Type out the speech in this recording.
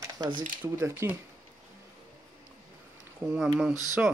Fazer tudo aqui com uma mão só.